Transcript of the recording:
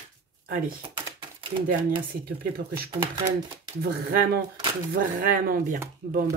Allez, une dernière, s'il te plaît, pour que je comprenne vraiment, vraiment bien. Bon, bah.